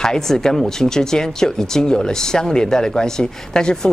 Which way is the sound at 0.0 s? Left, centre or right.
Centre.